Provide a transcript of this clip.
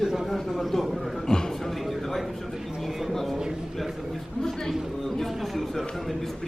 До каждого дома. Смотрите, давайте все-таки не углубляться в дискуссию совершенно.